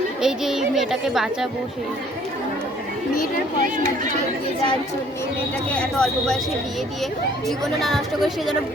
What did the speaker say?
এই যে এই মেয়েটাকে বাঁচাবো সেই। মেয়েটার পড়াশোনার দিকে এগিয়ে যাওয়ার জন্যে মেয়েটাকে এত অল্প বয়সে বিয়ে দিয়ে জীবনও না নষ্ট করে সে যেন।